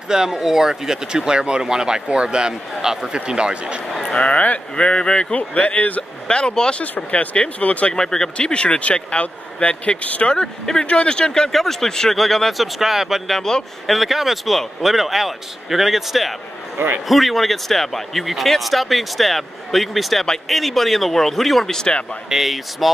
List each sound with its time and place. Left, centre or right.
0.1 s speech: centre
4.0 s speech: left
5.3 s speech: left
6.2 s speech: left
7.9 s speech: centre
8.4 s speech: left
10.3 s speech: centre
11.5 s speech: centre
13.3 s speech: centre
13.8 s speech: centre
16.7 s a man's voice: right
17.1 s speech: centre
22.3 s speech: centre